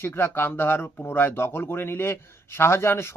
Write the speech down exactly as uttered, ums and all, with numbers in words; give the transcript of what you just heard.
শিখরা কান্দাহার পুনরায় দখল করে নিলে শাহজাহান।